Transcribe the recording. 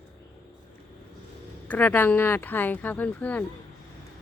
กระดังงาไทยค่ะเพื่อนๆ